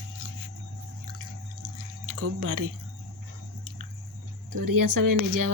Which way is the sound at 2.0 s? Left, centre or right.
Right.